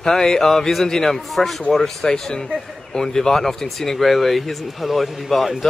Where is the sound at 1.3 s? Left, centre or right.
Centre.